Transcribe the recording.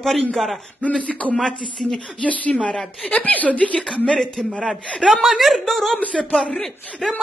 Pas Lingala. Nous ne sommes comment signer. Je suis malade. Et puis ils ont dit que Kamerhe était malade. La manière dont l'homme se parlait. La